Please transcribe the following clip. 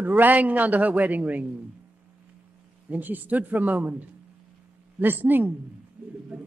Rang under her wedding ring. Then she stood for a moment, listening.